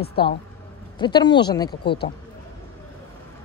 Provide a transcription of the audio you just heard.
Стал. Приторможенный какой-то.